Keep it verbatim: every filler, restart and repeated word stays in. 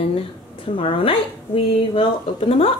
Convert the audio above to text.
And tomorrow night we will open them up.